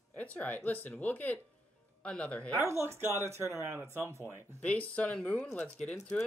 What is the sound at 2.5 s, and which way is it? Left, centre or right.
Speech, right.